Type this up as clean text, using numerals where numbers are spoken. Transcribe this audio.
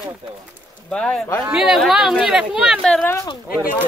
Mire Juan, ¿verdad?